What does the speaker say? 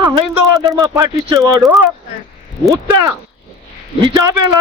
హైందవ ధర్మ పాటించేవాడు ఉత్త హిజాబే.